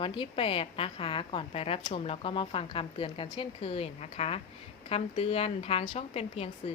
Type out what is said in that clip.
วันที่ 8 นะคะ ก่อนไปรับชมแล้วก็มาฟังคำเตือนกันเช่นเคยนะคะคำเตือนทางช่องเป็นเพียงสื่อ